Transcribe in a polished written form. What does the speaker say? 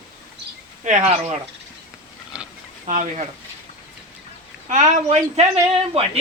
એ હારું, હેડો, આવી હેડો. આ વોઈન છે ને બોડી.